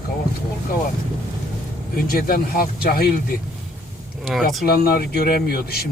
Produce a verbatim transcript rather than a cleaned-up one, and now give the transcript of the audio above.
Kavat, ol kavat. Önceden halk cahildi. Evet. Yapılanları göremiyordu. Şimdi.